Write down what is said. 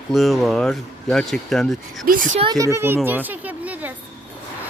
Var. Gerçekten de küçük, küçük bir Biz şöyle bir video telefonu var. çekebiliriz.